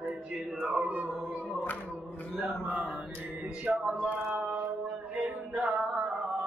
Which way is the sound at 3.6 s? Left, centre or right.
Right.